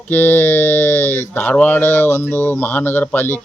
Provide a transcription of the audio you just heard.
ಧಾರವಾಡ ಒಂದು ಮಹಾನಗರ ಪಾಲಿಕೆ.